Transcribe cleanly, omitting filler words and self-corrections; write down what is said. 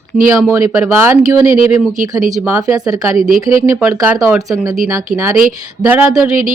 નિયમો અને પરવાનગીઓને નેવે મૂકી ખનીજ માફિયા સરકારી દેખરેખને પડકારતા ઓરસંગ નદીના કિનારે ધડાધડ રેડી.